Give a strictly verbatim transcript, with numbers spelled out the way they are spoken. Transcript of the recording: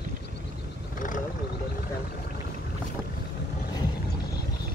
Nước lớn luôn đến cân.